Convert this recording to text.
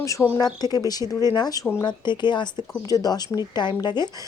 সোমনাথ থেকে বেশি দূরে না, সোমনাথ থেকে আসতে খুব যে 10 মিনিট টাইম লাগে।